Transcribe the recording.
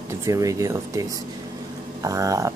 The variety of this.